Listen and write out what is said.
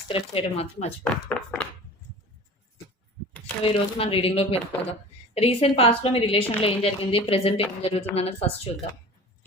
Subscribe చేయడం మాత్రం మర్చిపోవద్దు. సో ఈరోజు మన రీడింగ్లోకి వెళ్ళిపోదాం. రీసెంట్ పాస్ట్లో మీ రిలేషన్లో ఏం జరిగింది, ప్రెసెంట్ ఏం జరుగుతుంది అన్నది ఫస్ట్ చూద్దాం.